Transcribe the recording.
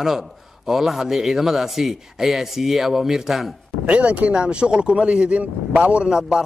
Oo la hadlay ciidamadaasi ayaa siiyey awaamiirtan. Ciidankiinaan shuqul kuma lihidin baabuur inaad.